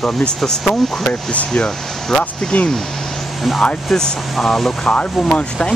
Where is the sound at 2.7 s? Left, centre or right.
Centre.